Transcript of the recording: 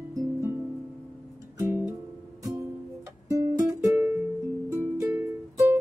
(no speech)